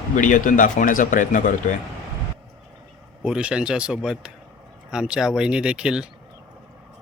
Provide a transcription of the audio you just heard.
व्हिडिओतून दाखवण्याचा प्रयत्न करतो आहे. पुरुषांच्या सोबत आमच्या वहिनी देखील.